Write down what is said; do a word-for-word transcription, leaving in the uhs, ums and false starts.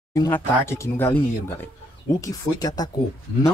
Um ataque aqui no galinheiro, galera. O que foi que atacou? Não.